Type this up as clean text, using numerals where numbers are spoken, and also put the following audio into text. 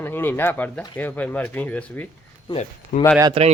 એની ના પાડતા કે ભાઈ, મારે ભીં વેચવી ને મારે આ ત્રણ.